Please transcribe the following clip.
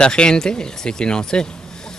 Gente, así que no sé.